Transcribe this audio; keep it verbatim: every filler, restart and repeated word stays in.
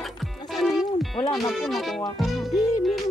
Nasaan na yun? Wala na po, nakuha ko na. Hindi, meron.